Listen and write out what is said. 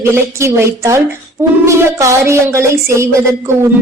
விலக்கி வைத்தால் புண்ணிய காரியங்களை செய்வதற்கு.